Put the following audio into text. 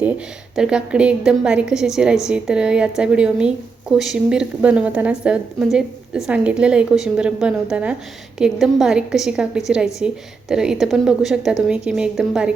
तर काकडी एकदम बारीक कशी चिरायची, तर याचा व्हिडिओ मी कोशिंबीर बनवताना म्हणजे सांगितलेलं आहे कोशिंबीर बनवताना की एकदम बारीक कशी काकडी चिरायची. तर इथं पण बघू शकता तुम्ही की मी एकदम बारीक.